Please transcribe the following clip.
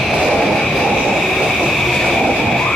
(no speech)